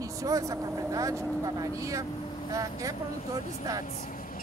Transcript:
Iniciou essa propriedade junto com a Maria, é produtor de Status.